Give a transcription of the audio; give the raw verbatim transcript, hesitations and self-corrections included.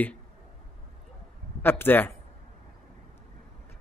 Up there.